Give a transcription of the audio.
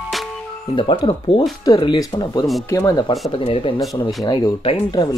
இந்த படத்தோட poster release பண்ண போது முக்கியமாக இந்த படத்தை பற்றி நிறைய பேர் என்ன சொன்ன விஷயம்னா, இது ஒரு டைம் ட்ராவல்.